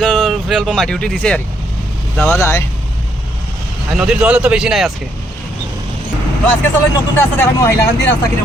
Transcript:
উপরে অল্প মাটি উঠি দিছে আর কি, যাওয়া যায়। আর নদীর জল তো বেশি নাই আজকে। তো আজকে চলো নতুন রাস্তা দেখাবো, হাইলাকান্দির রাস্তা।